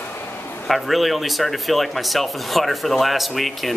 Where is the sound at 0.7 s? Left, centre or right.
Centre.